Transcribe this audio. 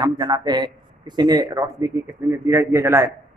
हम जलाते हैं, किसी ने रोशनी की, किसी ने दिए जलाए।